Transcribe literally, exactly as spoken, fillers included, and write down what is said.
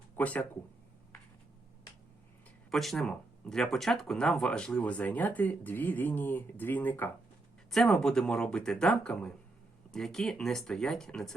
Косяку. Почнемо. Для початку нам важливо зайняти дві лінії двійника. Це ми будемо робити дамками, які не стоять на